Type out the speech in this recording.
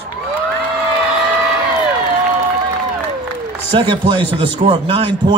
Second place with a score of 9.